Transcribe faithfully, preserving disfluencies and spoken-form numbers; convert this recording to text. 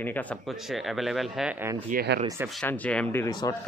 पीने का सब कुछ अवेलेबल है। एंड ये है reception J M D resort.